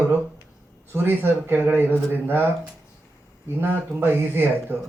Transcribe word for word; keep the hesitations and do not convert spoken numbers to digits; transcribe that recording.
ಅವರು ಸೂರಿ ಸರ್ ಕೆಳಗಡೆ ಇರೋದ್ರಿಂದ ಇನ್ನೂ ತುಂಬ ಈಸಿ ಆಯಿತು.